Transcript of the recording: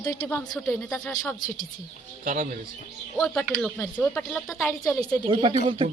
দুইটি বম ছুটেনি, তাছাড়া সব ছুটেছে। কারা মেরেছে? ওই পাটের লোক মেরেছে, ওই পাটের লোক তো তাড়ি চলে এসেছে এদিকে। ওই পার্টি বলতে?